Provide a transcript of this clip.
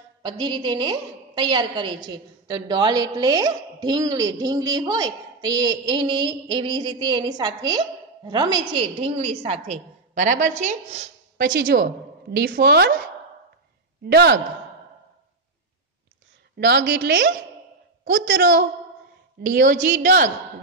બધી રીતે એને તૈયાર કરે છે. તો ડોલ એટલે ઢીંગલી. ઢીંગલી હોય તો એ એની એવી રીતે એની સાથે રમે છે, ઢીંગલી સાથે, બરાબર છે? પછી જુઓ, D four dog. Dog એટલે કૂતરો. DOG, dog.